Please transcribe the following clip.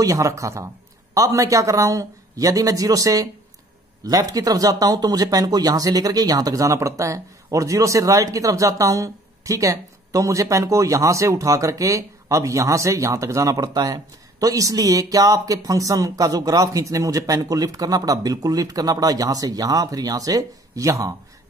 यहां रखा था। अब मैं क्या कर रहा हूं, यदि मैं जीरो से लेफ्ट की तरफ जाता हूं तो मुझे पेन को यहां से लेकर के यहां तक जाना पड़ता है, और जीरो से राइट की तरफ जाता हूं, ठीक है, तो मुझे पेन को यहां से उठा करके अब यहां से यहां तक जाना पड़ता है। तो इसलिए क्या आपके फंक्शन का जो ग्राफ खींचने में मुझे पेन को लिफ्ट करना पड़ा? बिल्कुल लिफ्ट करना पड़ा, यहां से यहां, फिर यहां से यहां।